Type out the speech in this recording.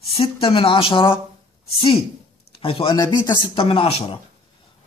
6 من 10 C، حيث أن بيتا 6 من 10.